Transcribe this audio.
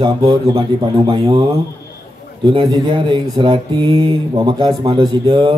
Sampun gumanti panumaya. Tunas titiang ring serati, pamekas mangda sida.